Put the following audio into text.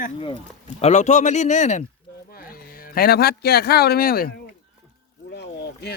เอาเราโทรมาลิ้นเนี่ยนั่น ให้นภัสแก้ข้าวได้ไหมเว้ย กูเล่าออกเนี่ย